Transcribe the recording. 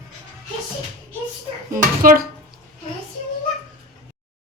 ಹ್ಞೂ, ಕೊಡು.